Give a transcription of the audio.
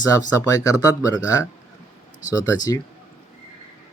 साफसफाई करतात बरं का स्वतःची.